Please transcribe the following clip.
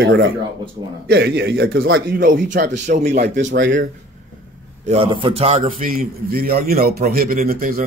Figure it out. Figure out what's going on. Yeah. Because, like, you know, he tried to show me like this right here. The photography, video, you know, prohibited and things of